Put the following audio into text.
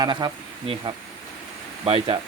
นะครับนี่ครับ ใบจะ